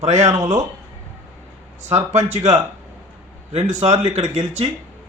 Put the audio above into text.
ప్రయాణంలో సర్పంచ్గా 2 సార్లు ఇక్కడ గెలిచి.